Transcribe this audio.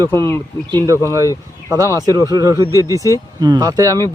রকম তিন রকম ওই সাদা মাছের ওষুধ দিয়ে দিছি, তাতে আমি।